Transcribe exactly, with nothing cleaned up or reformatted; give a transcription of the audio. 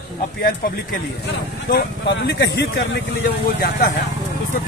अब P I L public के लिए, तो पब्लिक का हित करने के लिए जब वो जाता है तो उसको।